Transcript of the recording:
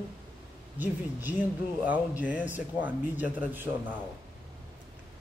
Dividindo a audiência com a mídia tradicional.